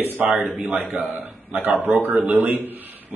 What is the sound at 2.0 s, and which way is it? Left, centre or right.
Speech, right.